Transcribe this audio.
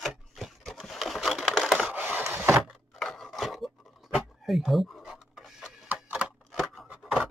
Hey ho.